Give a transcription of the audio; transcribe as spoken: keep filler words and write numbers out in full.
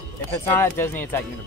If it's not at Disney, it's at Universal.